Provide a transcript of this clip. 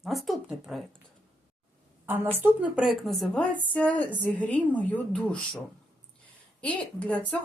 Наступний проєкт. А наступний проєкт називається "Зігрій мою душу". І для цього